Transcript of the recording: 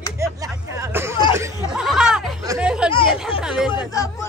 Me golpeé la cabeza.